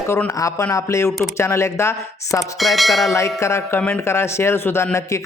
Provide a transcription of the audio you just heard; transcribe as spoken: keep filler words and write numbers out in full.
करून आपण आपले यूट्यूब चॅनल एकदा सबस्क्राईब करा, लाईक करा, कमेंट करा, शेअरसुद्धा नक्की.